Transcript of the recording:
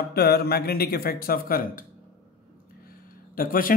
Chapter Magnetic Effects of Current. The question